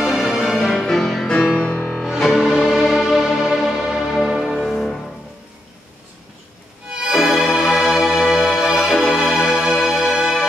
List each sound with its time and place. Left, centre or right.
0.0 s music: centre
2.3 s music: centre
4.7 s music: centre
6.9 s music: centre